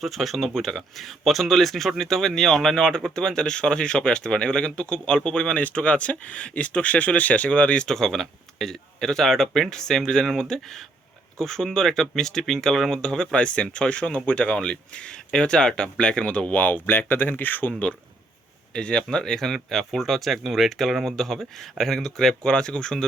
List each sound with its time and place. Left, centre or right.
0.0 s speech: centre; by 7.9 s left
7.9 s speech: centre
19.5 s speech: centre